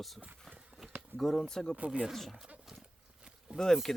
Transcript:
Gorącego powietrza. Byłem kiedyś.